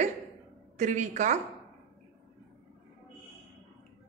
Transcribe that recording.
Thiruvika.